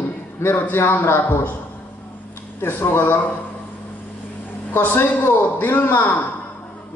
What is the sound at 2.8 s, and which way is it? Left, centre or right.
Speech, left.